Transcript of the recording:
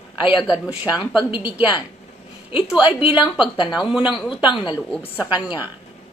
ay agad mo siyang pagbibigyan. Ito ay bilang pagtanaw mo ng utang na loob sa kanya.